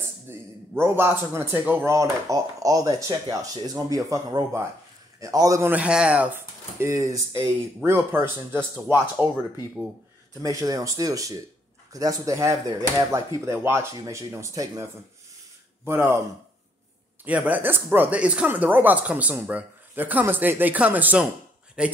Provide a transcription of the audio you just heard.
The robots are going to take over all that checkout shit. It's going to be a fucking robot. And all they're going to have is a real person just to watch over the people to make sure they don't steal shit. Because that's what they have there. They have like people that watch you, make sure you don't take nothing. But yeah, but that's, bro, it's coming. The robots coming soon, bro. They're coming. They coming soon. They